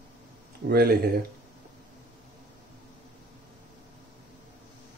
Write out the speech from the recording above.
Really here.